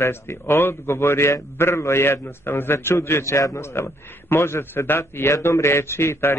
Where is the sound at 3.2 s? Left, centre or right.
Left.